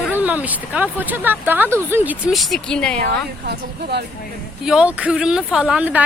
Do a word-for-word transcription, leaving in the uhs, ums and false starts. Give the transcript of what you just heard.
Yorulmamıştık ama Foça'da daha da uzun gitmiştik yine ya. Hayır kanka, bu kadar gitmedik. Yol kıvrımlı falandı.